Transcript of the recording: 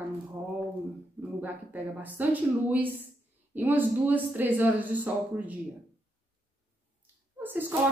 Num hall, um lugar que pega bastante luz e umas 2, 3 horas de sol por dia. Vocês colocam.